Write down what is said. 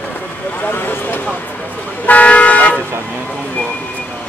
Bàbá Ìjẹ̀ṣà nìyẹn tó ń wọ.